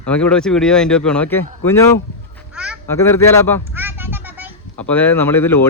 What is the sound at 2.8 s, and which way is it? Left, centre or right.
Speech, centre.